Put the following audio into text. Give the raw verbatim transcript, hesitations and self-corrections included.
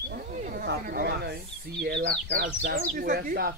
Se ela casar com essa.